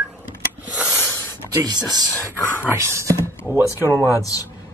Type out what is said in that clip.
Jesus Christ. What's going on, lads?